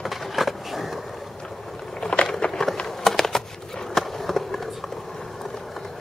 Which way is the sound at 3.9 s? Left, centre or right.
Centre.